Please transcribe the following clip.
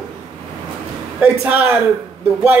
They tired of the white.